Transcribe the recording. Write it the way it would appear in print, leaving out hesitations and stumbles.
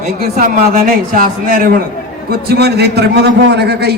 എനിക്ക് സമാധാനായി, ശ്വാസം നേരെ പോണ്. കൊച്ചുമോനെ ഇത്രയും മുതൽ പോകാനൊക്കെ കൈ.